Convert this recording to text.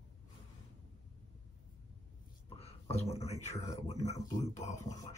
I was wanting to make sure that wasn't going to bloop off on my